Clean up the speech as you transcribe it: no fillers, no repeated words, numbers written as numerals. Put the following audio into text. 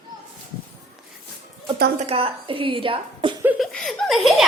Отам така гиря. Ну, не гиря,